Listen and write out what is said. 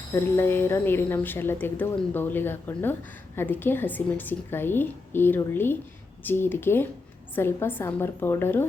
ಅದರಲ್ಲಿರೋ ನೀರಿನ ಅಂಶ ಎಲ್ಲ ತೆಗೆದು ಒಂದು ಬೌಲಿಗೆ ಹಾಕ್ಕೊಂಡು ಅದಕ್ಕೆ ಹಸಿಮೆಣಸಿನ್ಕಾಯಿ, ಈರುಳ್ಳಿ, ಜೀರಿಗೆ, ಸ್ವಲ್ಪ ಸಾಂಬಾರು ಪೌಡರು.